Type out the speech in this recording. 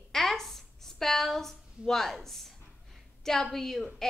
S spells was.